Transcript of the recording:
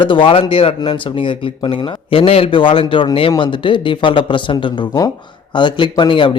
அடுத்து volunteer attendance அப்படிங்கிறத click பண்ணிங்கன்னா NILP வாலண்டியரோட நேம் வந்துட்டு டிஃபால்ட்டாக ப்ரெசென்ட்னு இருக்கும். அதை கிளிக் பண்ணிங்க.